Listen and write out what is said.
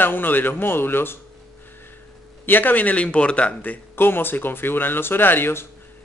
Uno de los módulos. Y acá viene lo importante, cómo se configuran los horarios.